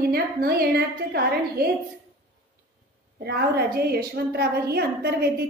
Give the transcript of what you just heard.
महिन्यात न येण्याचे कारण हेच. रावराजे यशवंतरावही अंतर्वेदी.